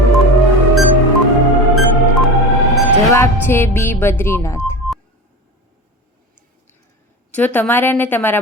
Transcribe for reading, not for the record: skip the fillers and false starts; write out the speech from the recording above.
જવાબ છે બી બદ્રીનાથ. જો તમારે અને તમારા